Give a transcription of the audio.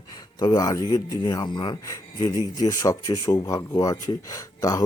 তবে আজকের দিনে আপনার যেদিক দিয়ে সবচেয়ে সৌভাগ্য আছে তা।